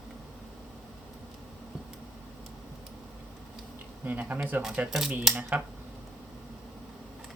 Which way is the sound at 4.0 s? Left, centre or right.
Right.